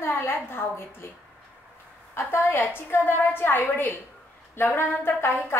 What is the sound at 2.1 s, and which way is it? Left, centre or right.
A woman's voice, left.